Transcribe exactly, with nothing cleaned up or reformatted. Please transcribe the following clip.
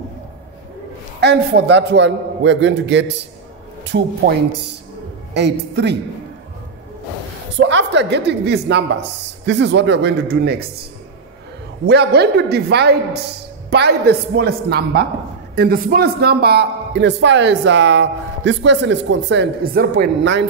And for that one, we're going to get two point eight three. So after getting these numbers, this is what we're going to do next. We are going to divide by the smallest number. And the smallest number, in as far as, uh, this question is concerned, is zero point nine.